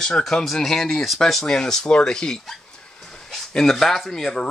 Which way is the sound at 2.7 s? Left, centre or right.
Centre.